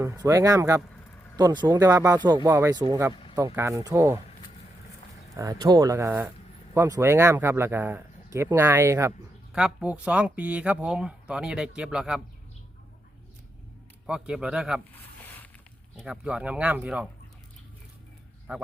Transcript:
สวยงามครับ ต้นสูงแต่ว่าบ่าวโชคบ่เอาไว้สูงครับ ต้องการโชว์ แล้วก็ความสวยงามครับ แล้วก็เก็บง่ายครับ ครับปลูก2 ปีครับผม ตอนนี้ได้เก็บแล้วครับ พอเก็บแล้วเด้อครับ นี่ครับยอดงามๆพี่น้อง